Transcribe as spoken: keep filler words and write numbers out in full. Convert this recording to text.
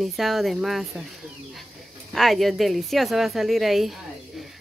De masa. Ay, Dios, delicioso va a salir ahí.